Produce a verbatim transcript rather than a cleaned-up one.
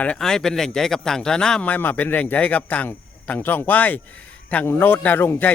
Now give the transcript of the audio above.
ไอ้เป็นแรงใจกับทางสนามไม่มาเป็นแรงใจกับทางทางช่องควาย ทางโนดนรงใจ